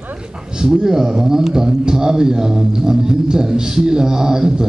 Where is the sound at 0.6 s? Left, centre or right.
Right.